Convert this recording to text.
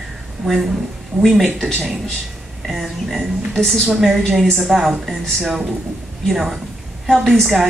When we make the change. And this is what Maryjane is about. And so, you know, help these guys.